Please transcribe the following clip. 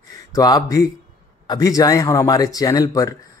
तो आप भी अभी जाएं और हमारे चैनल पर।